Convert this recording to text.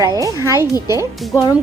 High হিটে গরম।